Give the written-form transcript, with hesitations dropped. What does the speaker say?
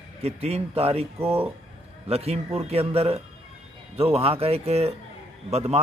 कि 3 तारीख को लखीमपुर के अंदर जो वहाँ का एक बदमाश।